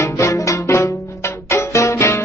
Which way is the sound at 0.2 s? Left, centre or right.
Left.